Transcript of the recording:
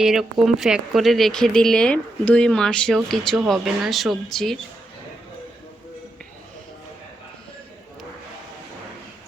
এরকম প্যাক করে রেখে দিলে 2 মাসেও কিছু হবে না সবজির।